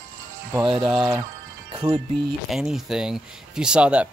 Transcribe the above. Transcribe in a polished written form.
But could be anything. If you saw that